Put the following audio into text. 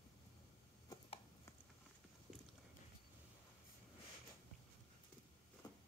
(no speech)